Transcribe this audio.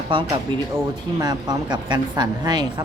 พร้อมกับวิดีโอที่มาพร้อมกับกันสั่นให้ครับ